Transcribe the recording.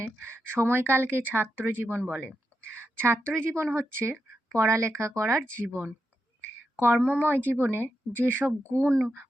সময়কালকে ছাত্র জীবন বলে। ছাত্র জীবন হচ্ছে পড়ালেখা করার জীবন। কর্মময় জীবনে যেসব গুণ।